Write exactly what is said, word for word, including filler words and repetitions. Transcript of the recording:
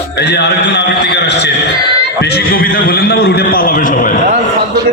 এই যে আরেকজন আবৃত্তিকার আসছে, বেশি কবিতা বলেন না, আবার উঠে পালাবে সবাই।